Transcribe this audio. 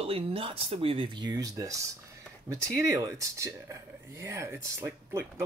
Nuts the way they've used this material. It's, yeah, it's like, look, the